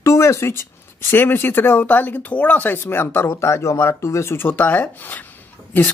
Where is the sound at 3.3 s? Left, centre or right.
Left.